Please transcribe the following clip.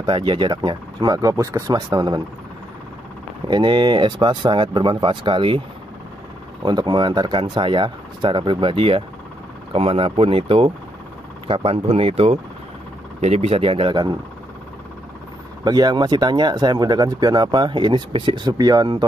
Aja jaraknya, cuma ke puskesmas teman-teman. Ini Espass sangat bermanfaat sekali untuk mengantarkan saya secara pribadi ya, kemanapun itu, kapanpun itu, jadi bisa diandalkan. Bagi yang masih tanya saya menggunakan spion apa, ini spion.